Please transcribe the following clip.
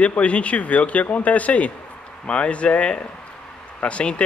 Depois a gente vê o que acontece aí. Mas tá sem